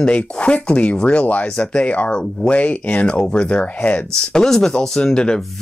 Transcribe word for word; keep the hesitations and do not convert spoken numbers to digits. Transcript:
They quickly realize that they are way in over their heads. Elizabeth Olsen did a